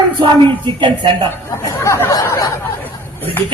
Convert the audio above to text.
Swami chicken centre.